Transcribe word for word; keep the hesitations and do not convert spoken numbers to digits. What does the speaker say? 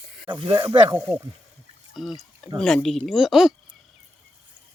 เราสิได้แบกโคกๆนี่ อืมดูนั่นดีเนื้อเอ้า